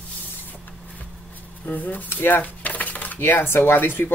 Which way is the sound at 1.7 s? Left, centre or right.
Left.